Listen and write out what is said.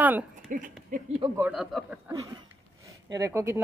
यो घोड़ा तो। ये देखो कितना।